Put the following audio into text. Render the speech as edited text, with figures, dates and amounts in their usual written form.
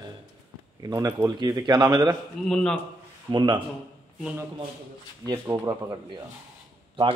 इन्होंने कॉल की थी। क्या नाम है तेरा? मुन्ना। मुन्ना। मुन्ना कुमार। ये कोबरा पकड़ लिया।